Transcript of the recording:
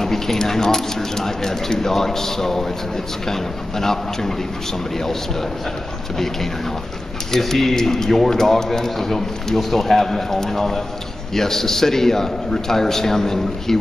To be canine officers, and I've had two dogs, so it's kind of an opportunity for somebody else to be a canine officer. Is he your dog then? So you'll still have him at home and all that? Yes, the city retires him, and he